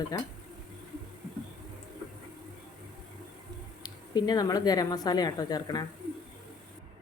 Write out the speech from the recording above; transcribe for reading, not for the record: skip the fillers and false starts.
കൊടുക്കാം. പിന്നെ നമ്മൾ ഗരം മസാല കേട്ടോ ചേർക്കണേ.